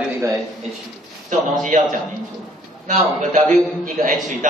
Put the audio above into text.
一个 H，这种东西要讲清楚。那五个 W 一个 H。